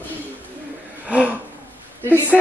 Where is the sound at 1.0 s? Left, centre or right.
Centre.